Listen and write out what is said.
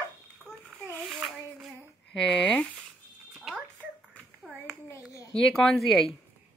है। ये कौन सी आई?